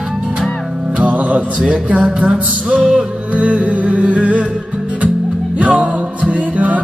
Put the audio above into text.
Jag har tvekat att slå ut. Jag har tvekat.